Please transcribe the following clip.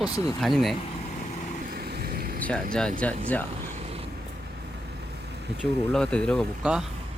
버스도 다니네. 자자자자, 이쪽으로 올라갔다 내려가 볼까?